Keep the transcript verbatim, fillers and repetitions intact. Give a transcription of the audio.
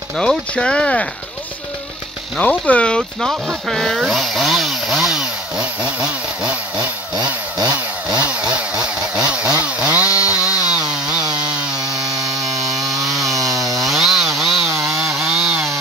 No chance. No boots, not prepared.